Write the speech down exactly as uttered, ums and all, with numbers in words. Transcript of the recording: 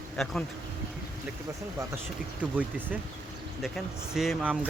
এখন দেখতে পাচ্ছেন বাতাস একটু বইতেছে, দেখেন সেম আম।